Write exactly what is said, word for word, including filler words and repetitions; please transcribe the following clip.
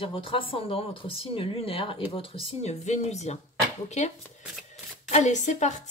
Votre ascendant, votre signe lunaire et votre signe vénusien. Ok? Allez, c'est parti.